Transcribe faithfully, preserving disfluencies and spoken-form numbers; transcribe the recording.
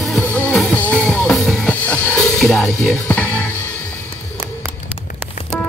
Let's get out of here.